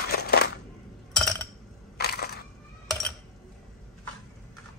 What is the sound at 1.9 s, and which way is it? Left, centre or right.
Crushing, left.